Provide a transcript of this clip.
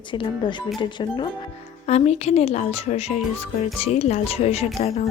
ছিলাম 10 মিনিটের জন্য। আমি এখানে লাল সরিষা ইউজ করেছি। লাল সরিষার দানাও।